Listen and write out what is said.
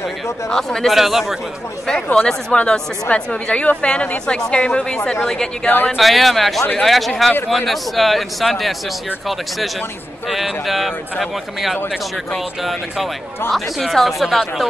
Awesome. And this is I love working with them. Very cool. And this is one of those suspense movies. Are you a fan of these like scary movies that really get you going? I am, actually. I actually have one that's in Sundance this year called Excision, and I have one coming out next year called The Culling. Awesome. Can you tell us about the